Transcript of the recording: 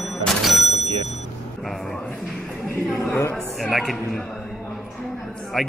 Fuck yeah. And I